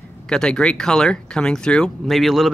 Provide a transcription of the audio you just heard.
Got that great color coming through, maybe a little